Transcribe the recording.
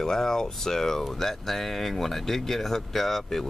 Out. So that thing, when I did get it hooked up, it